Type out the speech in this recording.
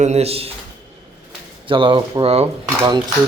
জ্বালাও পোড়াও ভাঙচুর।